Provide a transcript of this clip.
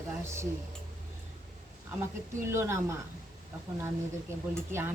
আসি, আমাকে তুইলো না মা। তখন আমি ওদেরকে বলি কি।